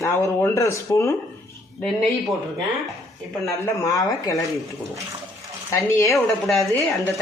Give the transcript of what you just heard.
நான் ஒரு 1.5 ஸ்பூனு நெய் போட்டிருக்கேன். இப்போ நல்லா மாவை கிளறி விட்டுக்கணும். தண்ணியே விடக்கூடாது. அந்த.